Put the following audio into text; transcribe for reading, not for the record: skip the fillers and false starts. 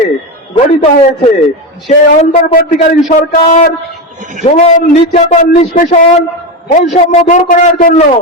গঠিত হয়েছে। সেই অন্তর্বর্তীকালীন সরকার জুলুম, নির্যাতন, নিষ্পেষণ, বৈষম্য দূর করার জন্য।